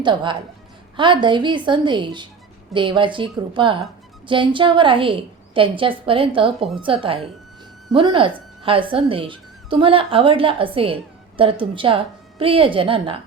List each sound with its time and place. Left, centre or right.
0.0 s speech: centre